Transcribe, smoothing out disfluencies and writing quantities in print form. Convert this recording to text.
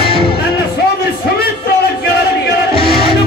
ನನ್ನ ಸೋದರಿ ಸುಮಿತ್ರಳ ಗೆಳತಿ. ಅದು.